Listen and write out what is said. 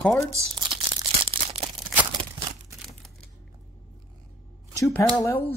Cards. Two parallels.